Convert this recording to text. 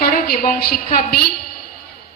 এবং শিক্ষাবিদ।